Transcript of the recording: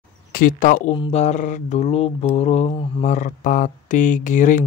Kita umbar dulu burung merpati giring.